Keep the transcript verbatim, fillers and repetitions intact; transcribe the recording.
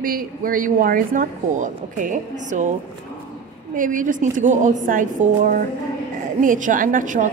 Maybe where you are is not cold, okay? So maybe you just need to go outside for uh, nature and natural.